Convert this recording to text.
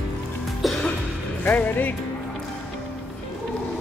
Okay, ready?